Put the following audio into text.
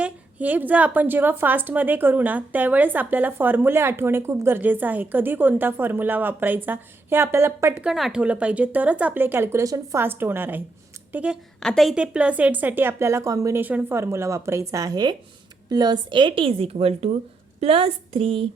हे जर आपण जेव्हा फास्टमध्ये करू ना, त्यावेळेस आपल्याला फॉर्म्युले आठवणे खूप गरजेचं आहे. कधी कोणता फॉर्म्युला वापरायचा हे आपल्याला पटकन आठवलं पाहिजे, तरच आपले कॅल्क्युलेशन फास्ट होणार आहे. ठीक आहे. आता इथे प्लस 8साठी आपल्याला कॉम्बिनेशन फॉर्म्युला वापरायचा आहे. +8 is equal to +3.